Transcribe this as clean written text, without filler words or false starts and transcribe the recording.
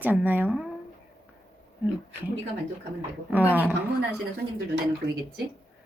않나요? 이렇게. 우리가 만족하면 되고 공방에 방문하시는 손님들 눈에는 보이겠지?